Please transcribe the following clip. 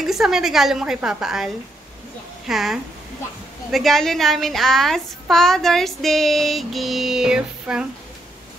Gusto mo yung regalo mo kay Papa Al? Ha? Yeah. Regalo namin as Father's Day gift.